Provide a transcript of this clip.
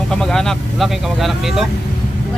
Kamag-anak, wala kayong kamag-anak dito?